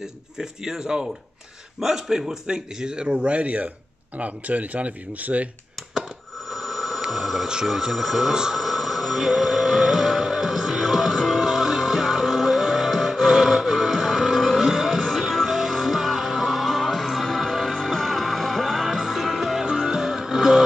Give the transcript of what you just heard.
Isn't 50 years old. Most people would think this is a little radio, and I can turn it on if you can see. I've got to tune it in, of course.